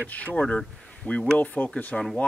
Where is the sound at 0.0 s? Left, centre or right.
Left.